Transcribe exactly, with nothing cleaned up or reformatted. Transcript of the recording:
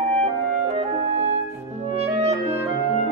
(no speech)